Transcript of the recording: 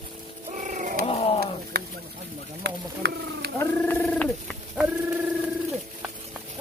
سيدنا محمد، اللهم صل.